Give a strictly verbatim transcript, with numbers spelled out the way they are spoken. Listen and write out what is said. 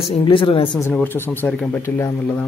English റിനൈസൻസിനെ കുറിച്ചോ സംസാരിക്കാൻ പറ്റില്ല എന്നുള്ളതാണ്.